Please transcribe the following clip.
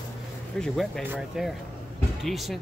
There's your wet bay right there. Decent.